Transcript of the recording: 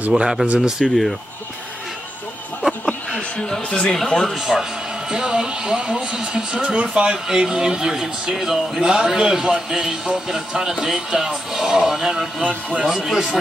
This is what happens in the studio. This is the important part. 2 and 5, 8 and 3. You can see though, he's really plugged in. He's broken a ton of tape down on Henrik Lundqvist.